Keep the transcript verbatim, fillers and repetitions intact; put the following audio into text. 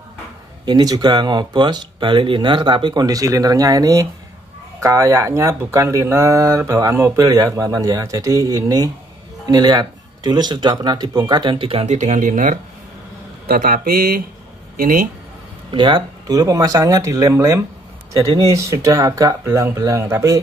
Ini juga ngobos balik liner, tapi kondisi linernya ini kayaknya bukan liner bawaan mobil ya teman-teman ya. Jadi ini ini lihat, dulu sudah pernah dibongkar dan diganti dengan liner, tetapi ini lihat dulu pemasangannya di lem-lem, jadi ini sudah agak belang-belang, tapi.